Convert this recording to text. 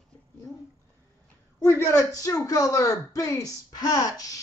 We've got a two-color base patch.